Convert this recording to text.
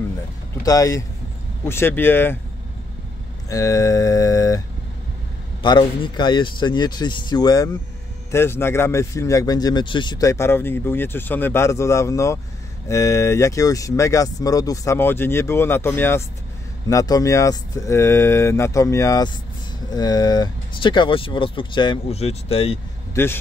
Tutaj u siebie parownika jeszcze nie czyściłem. Też nagramy film, jak będziemy czyścić. Tutaj parownik był nieczyszczony bardzo dawno. Jakiegoś mega smrodu w samochodzie nie było, natomiast z ciekawości po prostu chciałem użyć tej dyszy.